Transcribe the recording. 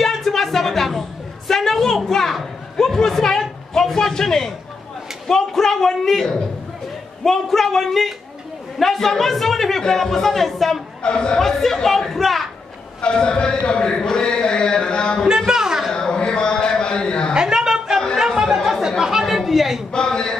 Nti wasɛm da no sɛ ne wokɔ a, wo kunu si wayɛ kɔmfoɔ twene. Wɔnkura wɔnni, wɔnkura wɔnni, nanso ɔmo sɛ wo ne hwee kura wɔposa ne nsɛm. Wɔsi ɔkura ne ba ha. Ɛnam mmarima bɛka sɛ ba ha ne deɛn.